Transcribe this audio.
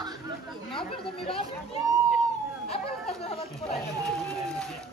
No, pero mi va. Ah, pero estás mejor por ahí.